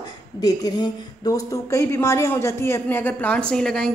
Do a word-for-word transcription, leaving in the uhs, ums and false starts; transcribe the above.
देते रहें। दोस्तों, कई बीमारियां हो जाती है अपने अगर प्लांट्स नहीं लगाएंगे।